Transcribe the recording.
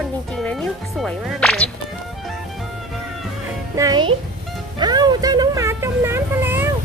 จริงๆแล้วนี่สวยมากเลยนะ ไหน เอ้าเจ้าน้องหมาจมน้ำซะแล้ว